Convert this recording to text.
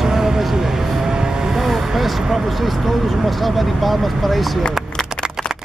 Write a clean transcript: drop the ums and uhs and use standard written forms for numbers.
Brasileira. Então eu peço para vocês todos uma salva de palmas para esse homem.